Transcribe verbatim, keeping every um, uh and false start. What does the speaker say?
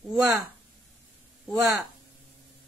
Wa, wa.